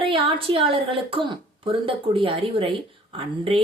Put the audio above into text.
ஆட்சியாளர்களுக்கும் பொருந்தக்கூடிய அறிவுரை அன்றே.